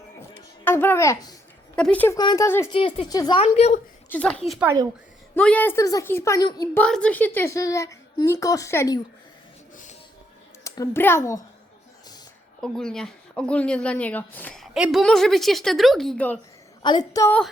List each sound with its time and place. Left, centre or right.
0.2 s a sound: centre
1.7 s a woman's voice: centre; by 3.8 s left
4.1 s speech: centre
4.6 s speech: centre
5.3 s speech: centre
9.7 s music: left
10.6 s a child's voice: centre
12.6 s speech: centre
16.8 s speech: centre